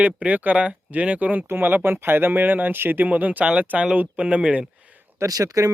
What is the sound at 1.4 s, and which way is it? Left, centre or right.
Speech, right.